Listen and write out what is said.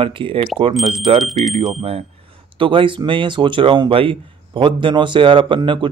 की एक और मज़ेदार वीडियो में। तो गाइस मैं ये सोच रहा हूँ भाई, बहुत दिनों से यार अपन ने कुछ।